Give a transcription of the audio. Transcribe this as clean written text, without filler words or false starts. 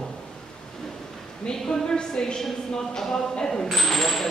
Make conversations not about everything.